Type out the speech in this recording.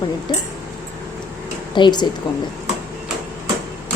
பண்ணிவிட்டு தயிர் சேர்த்துக்கோங்க.